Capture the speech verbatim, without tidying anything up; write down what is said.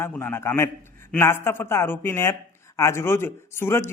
ગુનાના કામે નાસ્તા ફરતા આરોપીને આજરોજ સુરત.